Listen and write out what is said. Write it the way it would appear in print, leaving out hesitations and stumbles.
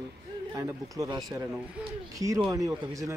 ఆయన బుక్లో రాశారను, కీరో అని ఒక విజనరీ.